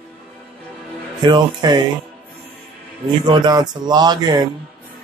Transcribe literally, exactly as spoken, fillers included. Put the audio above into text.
Hit okay. When you go down to login,